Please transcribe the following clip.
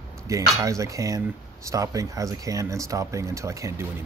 Getting as high as I can, stopping, high as I can, and stopping until I can't do anymore.